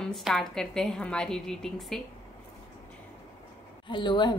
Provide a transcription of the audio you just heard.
हम स्टार्ट करते हैं हमारी रीडिंग से। हेलो।